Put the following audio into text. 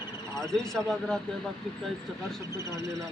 आजही सभागृहात त्या बाबतीत काही चकार शब्द काढलेला.